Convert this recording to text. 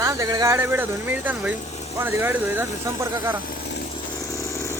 आमच्याकडे गाड्या बिड्या धुवून मिळतात ना भाई. कोणाची गाडी धुवायची असली संपर्क करा.